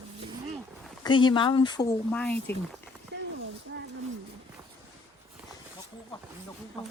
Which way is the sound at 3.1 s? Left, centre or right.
Right.